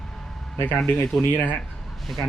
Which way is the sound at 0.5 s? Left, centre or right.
Left.